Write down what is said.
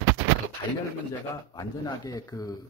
그 발열 문제가 완전하게 그